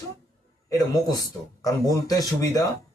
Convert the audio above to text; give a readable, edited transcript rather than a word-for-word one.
এটা মুখস্থ, কারণ বলতে সুবিধা।